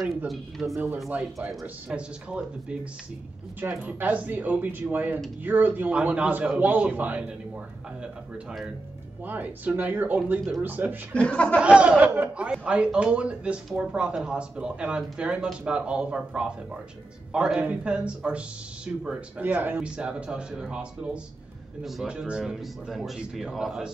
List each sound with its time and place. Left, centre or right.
0.3 s speech: centre
1.1 s a man's voice: centre
1.5 s speech: centre
2.0 s speech: centre
3.6 s a man's voice: right
9.2 s a man's voice: right
11.1 s speech: centre
11.6 s speech: centre